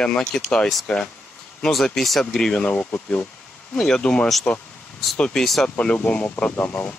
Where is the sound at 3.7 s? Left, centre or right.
Centre.